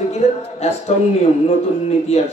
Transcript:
জিকিরের স্ট্রং নিয়ম, নতুন নীতি।